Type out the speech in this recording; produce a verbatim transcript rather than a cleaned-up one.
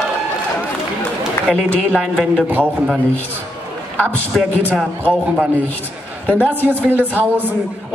L E D-Leinwände brauchen wir nicht. Absperrgitter brauchen wir nicht. Denn das hier ist Wildeshausen.